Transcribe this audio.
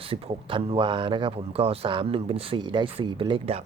16 ธันวานะครับผมก็ 3 1 เป็น 4 ได้ 4 เป็นเลขดับ